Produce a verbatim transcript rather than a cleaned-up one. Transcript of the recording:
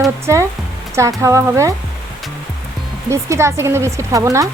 হচ্ছে চা খাওয়া হবে। বিস্কিট আছে কিন্তু বিস্কিট খাবো না।